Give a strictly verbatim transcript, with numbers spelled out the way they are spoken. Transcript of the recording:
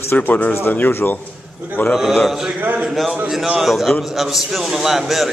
Three pointers than usual. What happened there? You know, you know, I, I Felt good? was, I was feeling a lot better.